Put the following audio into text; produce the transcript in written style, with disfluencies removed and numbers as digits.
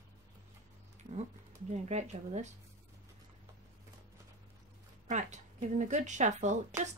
Oh, I'm doing a great job of this. Right, give them a good shuffle, just